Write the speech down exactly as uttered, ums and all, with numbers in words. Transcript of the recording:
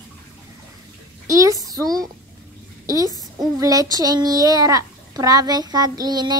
И, су, и с увлечение правеха глинени.